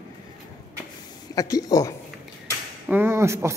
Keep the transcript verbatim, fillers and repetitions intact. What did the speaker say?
Aqui, ó. Ah, as portas.